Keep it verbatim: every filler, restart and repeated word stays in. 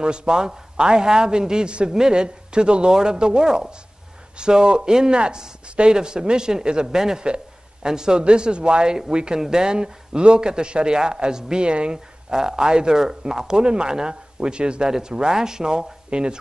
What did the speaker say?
Responds, I have indeed submitted to the Lord of the worlds. So in that state of submission is a benefit. And so this is why we can then look at the Sharia as being uh, either ma'qul al-ma'na, which is that it's rational in its